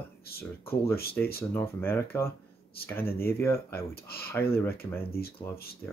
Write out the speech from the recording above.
sort of colder states of North America, Scandinavia, I would highly recommend these gloves.